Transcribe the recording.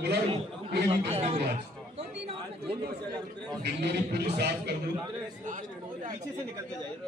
कोई नहीं बचने दो आज। डिंडोरी पूरी साफ कर दो। पीछे से निकलते जाइए।